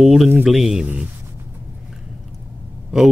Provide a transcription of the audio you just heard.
Golden gleam. O.